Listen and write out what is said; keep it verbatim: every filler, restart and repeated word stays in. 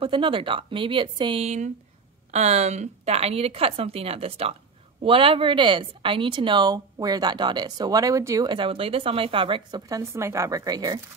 With another dot. Maybe it's saying um, that I need to cut something at this dot. Whatever it is, I need to know where that dot is. So what I would do is I would lay this on my fabric. So pretend this is my fabric right here.